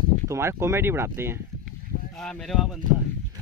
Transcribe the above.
तुम्हारे कॉमेडी बनाते हैं। हाँ, मेरे वहाँ बनता है।